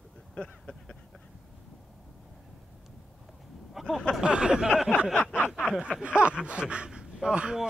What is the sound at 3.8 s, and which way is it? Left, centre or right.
Speech, centre.